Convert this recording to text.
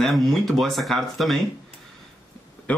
Né? Muito boa essa carta também. Eu